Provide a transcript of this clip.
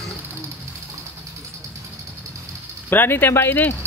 Berani tembak ini?